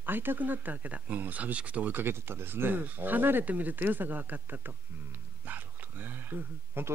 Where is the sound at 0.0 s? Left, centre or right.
Right.